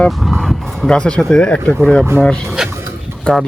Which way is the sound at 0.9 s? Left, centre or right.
Left.